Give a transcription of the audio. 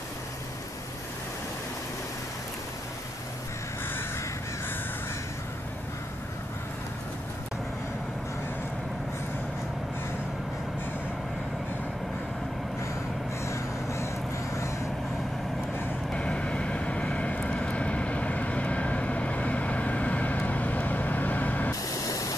(no speech)